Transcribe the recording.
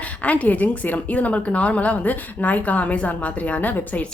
Anti ageing serum. இது நம்மளுக்கு நார்மலாக வந்து நைகா, அமேசான் மாதிரியான வெப்சைட்ஸ்.